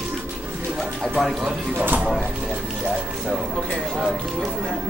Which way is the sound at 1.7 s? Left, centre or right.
Right.